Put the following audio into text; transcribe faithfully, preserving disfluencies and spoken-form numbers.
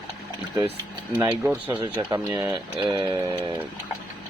I to jest najgorsza rzecz, jaka mnie e,